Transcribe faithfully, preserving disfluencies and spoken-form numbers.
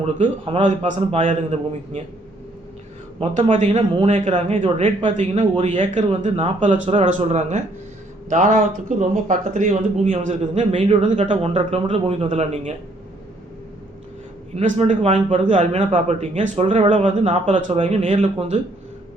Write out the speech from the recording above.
உங்களுக்கு அமராவதி பாசனம் பாயாதுங்க இந்த பூமிக்குங்க. மொத்தம் பார்த்தீங்கன்னா மூணு ஏக்கராங்க. இதோட ரேட் பார்த்தீங்கன்னா ஒரு ஏக்கர் வந்து நாற்பது லட்ச ரூபா விலை சொல்கிறாங்க. தாராபுரத்துக்கு ரொம்ப பக்கத்துலேயே வந்து பூமி அமைஞ்சிருக்குதுங்க. மெயின் ரோடு வந்து கரெக்டாக ஒன்றரை கிலோமீட்டர் பூமிக்கு வந்துடலாம். நீங்கள் இன்வெஸ்ட்மெண்ட்டுக்கு வாங்கி போகிறதுக்கு அருமையான ப்ராப்பர்ட்டிங்க. சொல்கிற விலை வந்து நாற்பது லட்ச ரூபாய்ங்க. நேரில் வந்து.